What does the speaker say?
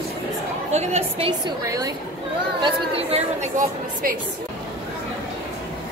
Look at that spacesuit, Rayleigh. That's what they wear when they go up into space.